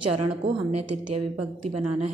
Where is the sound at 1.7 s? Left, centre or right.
Right.